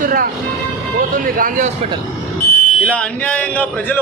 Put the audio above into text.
పోతుంది గాంధీ హాస్పిటల్. ఇలా అన్యాయంగా ప్రజలు.